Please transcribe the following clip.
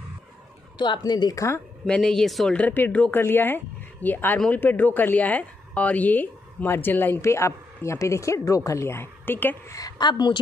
तो आपने देखा मैंने ये शोल्डर पे ड्रॉ कर लिया है, ये आर्महोल पे ड्रॉ कर लिया है और ये मार्जिन लाइन पे आप यहाँ पे देखिए ड्रॉ कर लिया है, ठीक है। अब मुझे